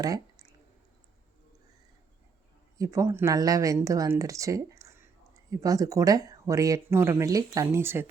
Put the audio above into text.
இப்போது நல்லா வெந்து வந்துருச்சு. இப்போ அது கூட ஒரு 800 மில்லி தண்ணி சேர்த்து.